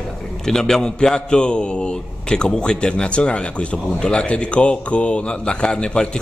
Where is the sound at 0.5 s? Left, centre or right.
Centre.